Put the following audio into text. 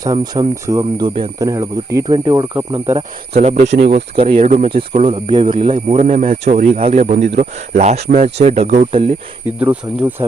ಸ್ಯಾಮ್ಸನ್, ಶಿವಮ್ ದುಬೆ ಅಂತಲೇ ಹೇಳ್ಬೋದು. T20 world cup ನಂತರ ಸೆಲೆಬ್ರೇಷನಿಗೋಸ್ಕರ ಎರಡು ಮ್ಯಾಚಸ್ಗಳು ಲಭ್ಯವಿರಲಿಲ್ಲ. ಮೂರನೇ ಮ್ಯಾಚು ಅವ್ರು ಈಗಾಗಲೇ ಬಂದಿದ್ದರು. ಲಾಸ್ಟ್ ಮ್ಯಾಚ್ ಡಗ್ಔಟಲ್ಲಿ ಇದ್ದರು ಸಂಜು.